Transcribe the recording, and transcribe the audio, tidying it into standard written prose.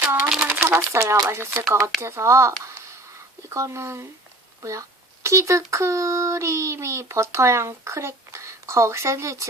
한번 사봤어요. 맛있을 것 같아서. 이거는 뭐야? 키드 크리미 버터향 크래커 샌드위치.